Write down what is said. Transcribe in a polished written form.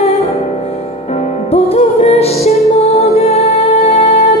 Bo to wreszcie mogę.